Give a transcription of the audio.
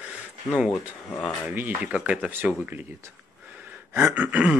Ну вот, видите, как это все выглядит.